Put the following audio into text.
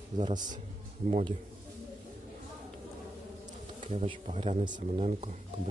Зараз в моді. Кевич, Багряний, Симоненко.